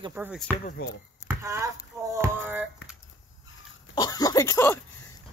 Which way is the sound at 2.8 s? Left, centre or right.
Left.